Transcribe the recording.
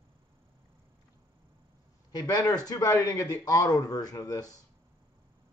Hey, Bender, it's too bad you didn't get the autoed version of this.